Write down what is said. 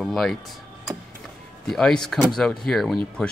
Light. The ice comes out here when you push.